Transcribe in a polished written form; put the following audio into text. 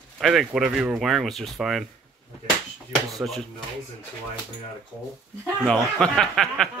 I think whatever you were wearing was just fine. Okay, do you want a button nose and two eyes made out of coal? No.